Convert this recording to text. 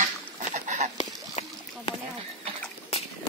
ก็บ่แล้ว